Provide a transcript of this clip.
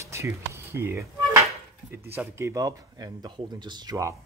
To here, it decided to give up and the whole thing just dropped.